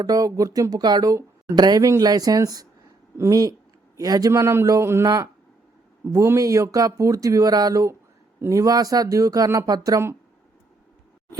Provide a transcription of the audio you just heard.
Photo, గుర్తింపు card, driving licence, మీ యజమానంలో ఉన్న భూమి యొక్క పూర్తి వివరాలు, నివాస ధృవీకరణ పత్రం.